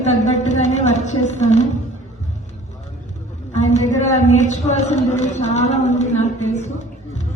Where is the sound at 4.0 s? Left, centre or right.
Left.